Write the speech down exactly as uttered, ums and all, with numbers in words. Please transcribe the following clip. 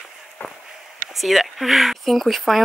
See you there. I think we finally